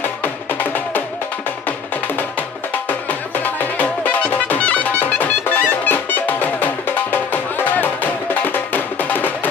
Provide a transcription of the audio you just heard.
(no speech)